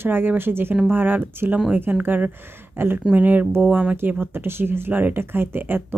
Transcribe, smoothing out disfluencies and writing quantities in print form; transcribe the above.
আগের বাসায় যেখানে ভাড়া ছিলাম ওইখানকার অ্যালটমেন্টের বউ আমাকে এই ভর্তাটা শিখেছিল, আর এটা খাইতে এত